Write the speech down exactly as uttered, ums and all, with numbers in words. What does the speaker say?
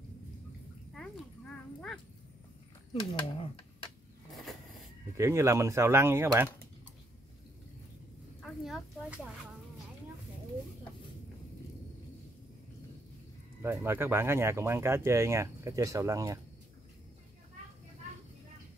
Cá này ngon quá. Ngon. Kiểu như là mình xào lăn nha các bạn. Ớt nhớt quá trời còn nhớt để uống rồi. Đây, mời các bạn cả nhà cùng ăn cá chê nha, cá chê xào lăn nha.